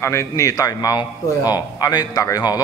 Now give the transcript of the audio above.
按呢虐待猫，哦，按呢逐个吼。